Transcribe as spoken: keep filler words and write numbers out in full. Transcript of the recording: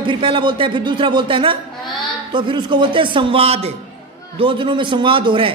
फिर पहला बोलता है, फिर दूसरा बोलता है ना, तो फिर उसको बोलते हैं संवाद। दो जनों में संवाद हो रहा है।